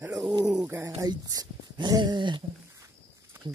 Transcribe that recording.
Hello guys.